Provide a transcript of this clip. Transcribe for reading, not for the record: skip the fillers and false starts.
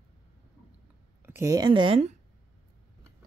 Okay, and then,